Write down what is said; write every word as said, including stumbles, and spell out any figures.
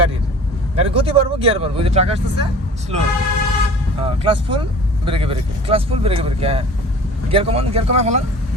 গাড়ির গাড়ির গতি বাড়বো, গিয়ার বাড়বো। ওই যে ট্রাক আসতেছে, স্লো। হ্যাঁ, ক্লাচ ফুল, ব্রেকে ব্রেকে, ক্লাচ ফুল, ব্রেকে ব্রেকে। হ্যাঁ, গিয়ার কমান, গিয়ার কমায় ফেলান।